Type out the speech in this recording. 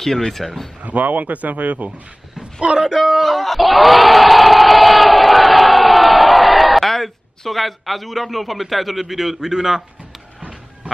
Kill yourself. Well, one question for you, for. What a dog! So guys, as you would have known from the title of the video, we're doing a